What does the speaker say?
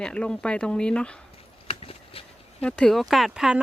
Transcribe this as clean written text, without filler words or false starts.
เนี่ยลงไปตรงนี้เนาะ ก็ถือโอกาสพา